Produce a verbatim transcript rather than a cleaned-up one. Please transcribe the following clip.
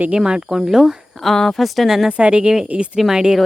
ಮಾಡಿಕೊಂಡ್ಲು. First ನನ್ನ ಸ್ಯಾರಿಗೆ ಇಸ್ತ್ರಿ ಮಾಡಿರೋ.